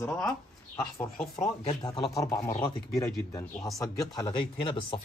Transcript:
زراعة هحفر حفره قدها 3 4 مرات كبيرة جدا، وهسقطها لغاية هنا بالصفيح.